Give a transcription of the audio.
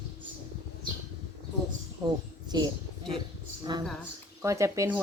6 6 7 7นะคะ ก็จะเป็น